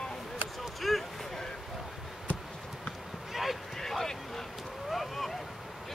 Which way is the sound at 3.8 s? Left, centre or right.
Centre.